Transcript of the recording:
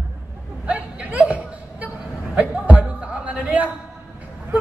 เฮ้ย นี่ เฮ้ยปล่อยลูกสาวกันเดี๋ยวนี้นะ